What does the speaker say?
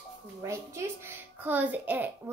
Grape juice because it